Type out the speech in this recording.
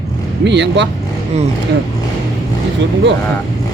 มีหยังบ่ เออ พิสูจน์มึงดู